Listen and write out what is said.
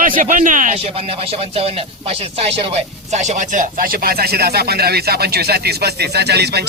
550. 550, 555, 500, 600 रुपये, 605, 605, 610, 615, 20, 625, 630, 35, 640, 45.